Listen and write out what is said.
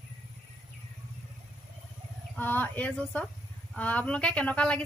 এইযোৰ চাওক, আপোনালোকে কেনেকুৱা লাগিছে?